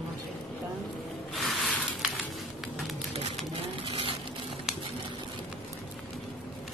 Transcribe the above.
Masukkan sopnya.